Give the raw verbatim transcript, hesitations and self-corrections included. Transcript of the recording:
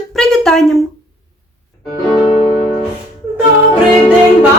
Привітанням. Добрий день вам!